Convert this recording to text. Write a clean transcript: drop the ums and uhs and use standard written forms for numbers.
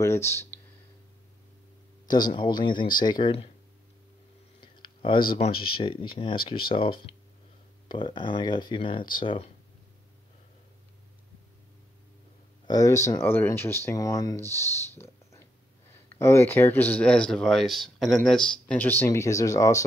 But it's doesn't hold anything sacred. This is a bunch of shit you can ask yourself, but I only got a few minutes, so. There's some other interesting ones. Oh, yeah, characters as device. And then that's interesting because there's also